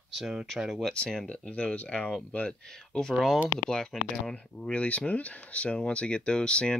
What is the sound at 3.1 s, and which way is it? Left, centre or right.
Speech, centre.